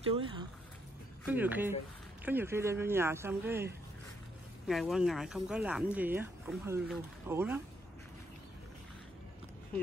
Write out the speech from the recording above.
Chuối hả? Có nhiều khi đem vô nhà xong cái ngày qua ngày không có làm gì á cũng hư luôn, uổng lắm.